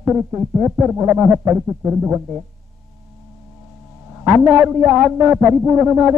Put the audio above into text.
பத்திரிகை பேப்பர் மூலமாக படித்து தெரிந்து கொண்டேன். அன்னாருடைய ஆன்மா பரிபூர்ணமாக.